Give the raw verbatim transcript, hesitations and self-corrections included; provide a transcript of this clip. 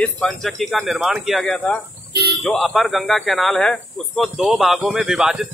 इस पनचक्की का निर्माण किया गया था। जो अपर गंगा कैनाल है उसको दो भागों में विभाजित।